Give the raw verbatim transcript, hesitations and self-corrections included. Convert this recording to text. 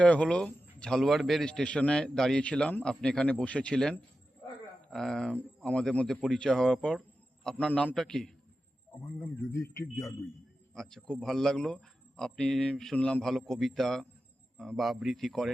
হলো ঝালুয়ারবেড় স্টেশনে দাঁড়িয়েছিলাম, আপনি এখানে বসেছিলেন। আহ, আমাদের মধ্যে পরিচয় হওয়ার পর আপনার নামটা কি? আমার নাম যুধিষ্ঠির জাগুই। আচ্ছা, খুব ভালো লাগলো। আপনি শুনলাম ভালো কবিতা আহ, বা আবৃত্তি করেন।